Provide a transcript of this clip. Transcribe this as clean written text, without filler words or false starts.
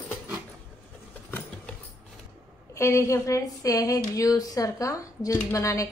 ये देखिए फ्रेंड्स, ये है जूसर का जूस बनाने।